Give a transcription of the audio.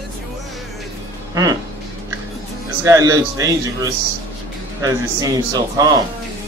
This guy looks dangerous because it seems so calm.